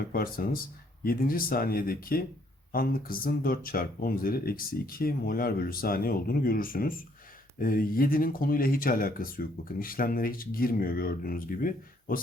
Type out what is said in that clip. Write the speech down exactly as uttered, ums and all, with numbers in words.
Yaparsanız yedinci saniyedeki anlık hızın dört çarpı on üzeri eksi iki molar bölü saniye olduğunu görürsünüz. yedinin konuyla hiç alakası yok. Bakın, işlemlere hiç girmiyor gördüğünüz gibi. O